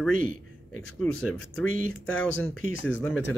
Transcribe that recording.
Exclusive 3,000 pieces limited